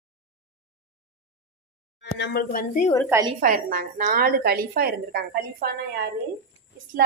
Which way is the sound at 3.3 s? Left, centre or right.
Right.